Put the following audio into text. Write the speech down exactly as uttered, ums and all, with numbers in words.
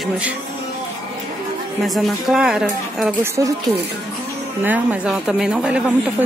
Mas a Ana Clara, ela gostou de tudo, né? Mas ela também não vai levar muita coisa.